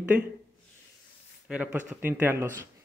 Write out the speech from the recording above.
Le hubiera puesto tinte a los.